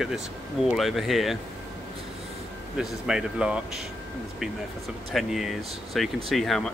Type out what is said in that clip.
At this wall over here, this is made of larch and it's been there for sort of 10 years, so you can see how much.